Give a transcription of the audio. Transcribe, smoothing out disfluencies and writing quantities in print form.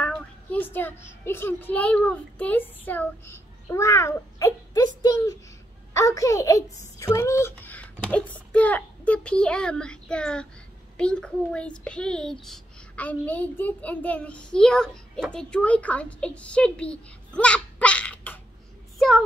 Here's the, you can play with this, so wow, this thing, okay, it's 20, it's the PM, the Binkle's page. I made it, and then here is the Joy-Con. It should be snap back. So.